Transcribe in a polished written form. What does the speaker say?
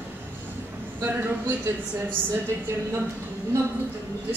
Переробити це все таке набуте.